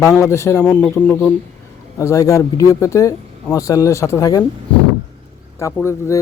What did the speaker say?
বাংলাদেশের এমন নতুন নতুন জায়গার ভিডিও পেতে আমার চ্যানেলের সাথে থাকেন। কাপড়ের যে